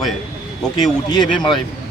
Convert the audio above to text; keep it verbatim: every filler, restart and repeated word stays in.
হয়ে ওকে উঠিয়ে বে মানে।